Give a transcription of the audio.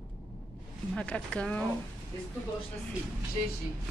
Macacão. Ó, esse tu gosta assim, GG.